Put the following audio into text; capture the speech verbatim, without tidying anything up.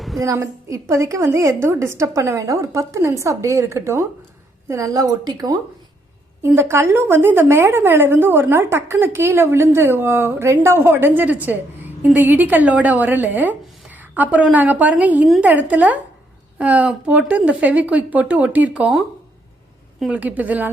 இது நம்ம இப்போதைக்கு வந்து எதுவும் டிஸ்டர்ப் பண்ண வேண்டாம். ஒரு பத்து நிமிஷம் அப்படியே இருக்கட்டும். இது நல்லா ஒட்டிக்கும். இந்த கல்லும் வந்து இந்த மேடை மேலே இருந்து ஒரு நாள் டக்குன்னு கீழே விழுந்து ரெண்டாக உடஞ்சிருச்சு இந்த இடிக்கல்லோட உரல். அப்புறம் நாங்கள் பாருங்கள் இந்த இடத்துல போட்டு இந்த ஃபெவிக்விக் போட்டு ஒட்டியிருக்கோம். உங்களுக்கு இப்போ இது.